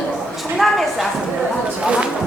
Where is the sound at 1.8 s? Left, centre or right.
Right.